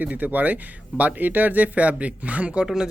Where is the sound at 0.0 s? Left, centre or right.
Right.